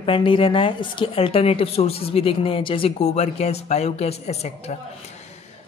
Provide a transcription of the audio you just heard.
Depend नहीं रहना है, इसके अल्टरनेटिव सोर्सेज भी देखने हैं जैसे गोबर gas, biogas etcetera.